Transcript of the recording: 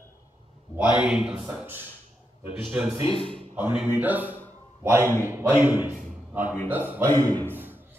Y-intercept. The distance is how many meters? Y units, not meters, Y units.